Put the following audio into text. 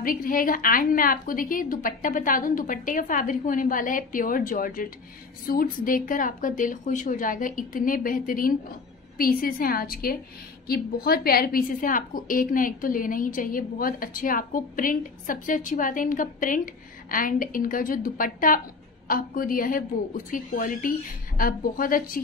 Fabric रहेगा। And मैं आपको देखिए दुपट्टा बता दूं, दुपट्टे का फैब्रिक होने वाला है pure georgette. Suits देखकर आपका दिल खुश हो जाएगा, इतने बेहतरीन पीसेस हैं आज के कि बहुत प्यारे पीसेस हैं, आपको एक ना एक तो लेना ही चाहिए। बहुत अच्छे आपको प्रिंट, सबसे अच्छी बात है इनका प्रिंट एंड इनका जो दुपट्टा आपको दिया है वो उसकी क्वालिटी बहुत अच्छी।